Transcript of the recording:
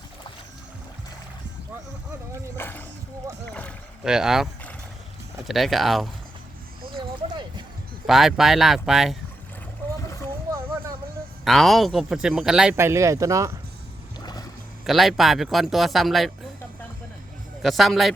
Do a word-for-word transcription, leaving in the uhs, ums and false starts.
เอาเอาเอาอันนี้มันดูว่าเออ เออเอาเอาจะได้ก็เอา ตรงนี้ว่าบ่ได้ ไปไปลากไป เพราะว่ามันสูงบ่ว่าน้ำมันลึก เอาก็มันก็ไล่ไปเรื่อยตัวเนาะก็ไล่ป่าไปก่อนตัวซ้ำไล่ก็ซ้ำไล่